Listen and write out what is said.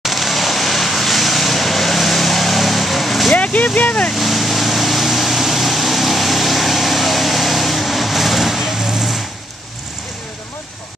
Yeah, keep giving it.